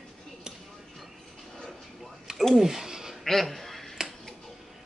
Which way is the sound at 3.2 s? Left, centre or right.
Centre.